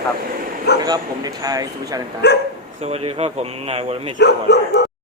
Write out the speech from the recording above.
ครับ สวัสดีครับผมเด็กชายสุวิชาลันตา สวัสดีครับผมนายวรเมธชัยวร